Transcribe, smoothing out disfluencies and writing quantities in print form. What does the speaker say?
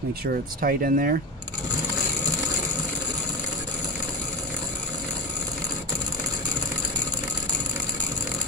Make sure it's tight in there.